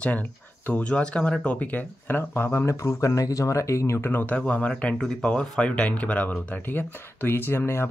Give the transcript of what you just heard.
Channel. तो जो आज का हमारा टॉपिक है ना, वहाँ पर हमने प्रूव करना है कि जो हमारा एक न्यूटन होता है वो हमारा 10 to the power 5 dyne के बराबर होता है, ठीक है। तो ये चीज़ हमने यहाँ।